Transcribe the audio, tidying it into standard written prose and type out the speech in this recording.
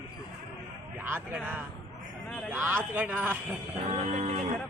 ಯಾತ್ಗಣ ಯಾತ್ಗಣ. 48ಕ್ಕೆ.